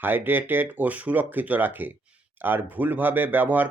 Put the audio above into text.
Hydrated ও সুরক্ষিত রাখে। আর ভুলভাবে ব্যবহার।